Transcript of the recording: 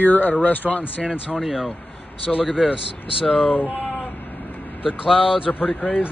Here at a restaurant in San Antonio. So look at this. So the clouds are pretty crazy.